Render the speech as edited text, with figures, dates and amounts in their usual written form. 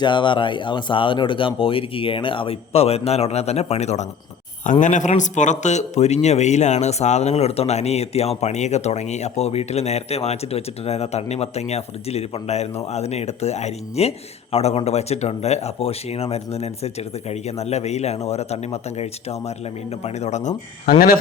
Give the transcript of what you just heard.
ആവാറായി. അവൻ സാധനം എടുക്കാൻ പോയിരിക്കുകയാണ്. അവ ഇപ്പോൾ വരുന്നാൽ ഉടനെ തന്നെ പണി തുടങ്ങും. അങ്ങനെ ഫ്രണ്ട്സ്, പുറത്ത് പൊരിഞ്ഞ വെയിലാണ്. സാധനങ്ങൾ എടുത്തുകൊണ്ട് അനിയെത്തി അവൻ പണിയൊക്കെ തുടങ്ങി. അപ്പോൾ വീട്ടിൽ നേരത്തെ വാങ്ങിച്ചിട്ട് വെച്ചിട്ടുണ്ടായിരുന്ന തണ്ണിമത്തങ്ങ ഫ്രിഡ്ജിലിരിപ്പുണ്ടായിരുന്നു. അതിനെ എടുത്ത് അരിഞ്ഞ് അവിടെ കൊണ്ട് വെച്ചിട്ടുണ്ട്. അപ്പോൾ ക്ഷീണം വരുന്നതിനനുസരിച്ച് എടുത്ത് കഴിക്കാൻ. നല്ല വെയിലാണ്. ഓരോ തണ്ണിമത്തം കഴിച്ചിട്ട് അവന്മാരെല്ലാം വീണ്ടും പണി തുടങ്ങും. അങ്ങനെ.